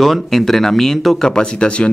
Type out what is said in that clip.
Entrenamiento, capacitación.